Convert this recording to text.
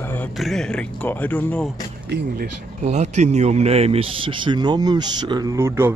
Prerikko, I don't know English. Latinium name is Cynomys.